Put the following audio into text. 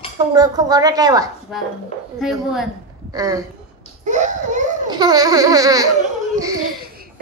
Không được, không có đất treo à? Vâng, hơi buồn. À.